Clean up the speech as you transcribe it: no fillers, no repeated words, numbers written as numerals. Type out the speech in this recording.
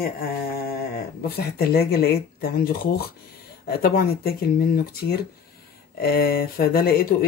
بفتح التلاجة لقيت عندي خوخ، طبعا اتاكل منه كتير، فده لقيته.